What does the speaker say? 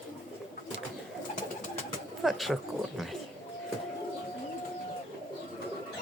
Так що кормять.